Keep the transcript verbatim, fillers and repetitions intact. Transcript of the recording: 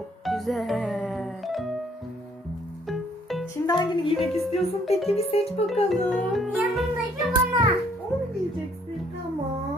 Güzel. Şimdi hangini giymek istiyorsun? Peki bir seç bakalım. Yanındaki bana. Onu mu giyeceksin? Tamam.